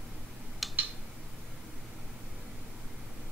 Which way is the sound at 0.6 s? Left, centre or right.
Centre.